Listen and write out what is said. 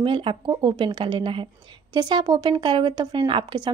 App को open कर लेना है। जैसे आप ओपन करोगे तो फ्रेंड आपके सामने।